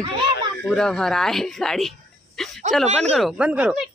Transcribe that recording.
पूरा भरा है गाड़ी। चलो बंद करो, बंद करो।